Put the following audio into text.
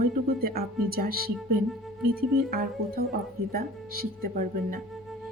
সময়টুকুতে আপনি যা শিখবেন, পৃথিবীর আর কোথাও আপনি তা শিখতে পারবেন না।